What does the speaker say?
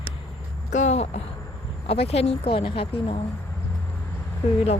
ก็ เอาไปแค่นี้ก่อนนะคะ พี่น้อง คือเรา